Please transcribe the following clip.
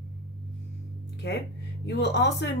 Okay, you will also